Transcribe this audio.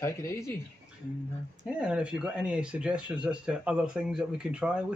Take it easy. And, Yeah, and if you've got any suggestions as to other things that we can try with